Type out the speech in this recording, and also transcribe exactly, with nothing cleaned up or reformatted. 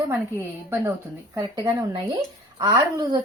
మనకి ఇబ్బంది అవుతుంది. కరెక్ట్ గానే ఉన్నాయి. Arm loose.